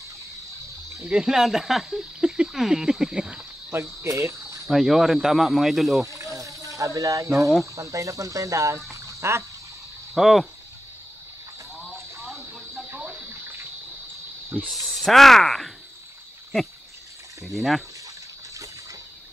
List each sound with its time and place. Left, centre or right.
1.0 s speech: centre
3.7 s cricket: right
4.1 s speech: right
4.6 s speech: centre
6.0 s a sound: right
6.7 s speech: right
8.9 s a sound: right
10.1 s speech: centre
12.8 s bathtub: right
14.7 s speech: centre
17.5 s speech: centre
18.5 s a sound: right